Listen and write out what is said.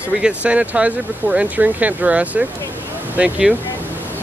So we get sanitizer before entering Camp Jurassic. Thank you.